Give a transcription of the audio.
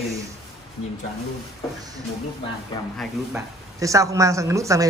Nhìn choáng luôn. Một nút vàng kèm hai cái nút bạc. Thế sao không mang sang cái nút sang đây?